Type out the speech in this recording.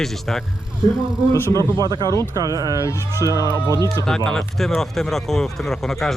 Jeździć, tak? W zeszłym roku była taka rundka gdzieś przy obwodnicy chyba. Tak, ale w tym roku no każdy.